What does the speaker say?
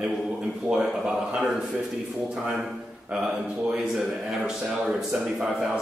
It will employ about 150 full-time employees at an average salary of $75,000.